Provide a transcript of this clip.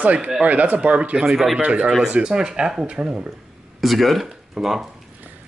It's like, all right, that's a barbecue, honey barbecue chicken. All right, let's do this. So much apple turnover. Is it good? Hold on.